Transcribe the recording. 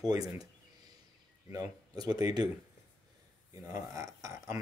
Poisoned. You know, that's what they do. You know, I'm